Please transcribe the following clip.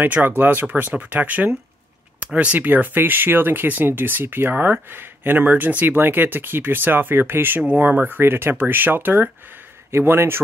Nitrile gloves for personal protection, our CPR face shield in case you need to do CPR, an emergency blanket to keep yourself or your patient warm or create a temporary shelter, a 1-inch.